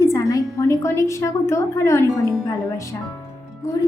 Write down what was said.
জানাই অনেক অনেক স্বাগত আর অনেক অনেক ভালোবাসা। ঘড়ি।